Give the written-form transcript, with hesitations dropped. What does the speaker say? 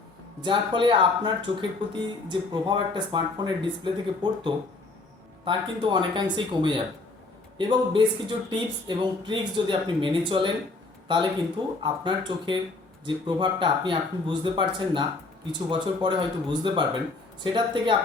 যার ফলে আপনার চোখের প্রতি যে প্রভাব একটা স্মার্টফোনের ডিসপ্লে থেকে পড়তো, তার কিন্তু অনেকাংশেই কমে যাবে। এবং বেশ কিছু টিপস এবং ট্রিক্স যদি আপনি মেনে চলেন, তাহলে কিন্তু আপনার চোখের যে প্রভাবটা আপনি এখন বুঝতে পারছেন না, কিছু বছর পরে হয়তো বুঝতে পারবেন, সেটার থেকে।